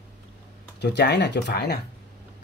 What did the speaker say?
Chuột trái nè, chuột phải nè.